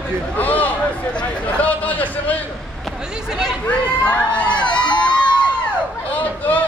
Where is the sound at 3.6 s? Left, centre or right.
Centre.